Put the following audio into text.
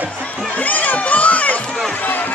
Get it, boys!